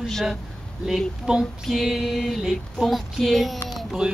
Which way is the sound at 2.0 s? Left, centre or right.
Centre.